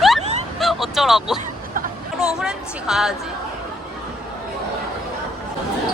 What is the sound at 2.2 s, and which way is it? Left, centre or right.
Speech, centre.